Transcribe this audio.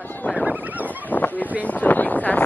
As well. We've been to the castle.